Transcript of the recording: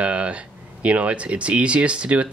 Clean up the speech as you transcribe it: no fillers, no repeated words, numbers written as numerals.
You know, it's easiest to do it